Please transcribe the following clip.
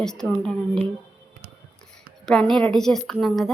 చేస్తూ ఉంటానండి. ఇప్పుడు అన్నీ రెడీ చేసుకున్నాం కదా.